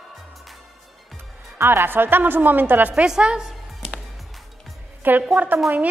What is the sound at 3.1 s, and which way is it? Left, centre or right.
Music, centre.